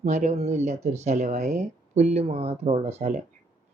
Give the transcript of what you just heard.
മരമൊന്നും ഇല്ലാത്തൊരു സ്ഥലമായി, പുല്ല് മാത്രമുള്ള സ്ഥലം.